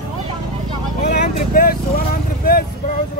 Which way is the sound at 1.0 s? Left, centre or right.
Left.